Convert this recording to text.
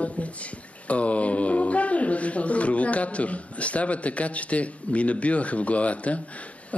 Провокатор. Провокатор. Става така, че те ми набиваха в главата.